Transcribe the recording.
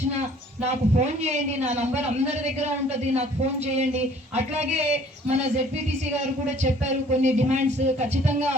నాకు ఫోన్ చేయండి, నా నంబర్ అందరి దగ్గర ఉంటుంది, నాకు ఫోన్ చేయండి. అట్లాగే మన జెడ్పీటీసీ గారు కూడా చెప్పారు కొన్ని డిమాండ్స్ ఖచ్చితంగా.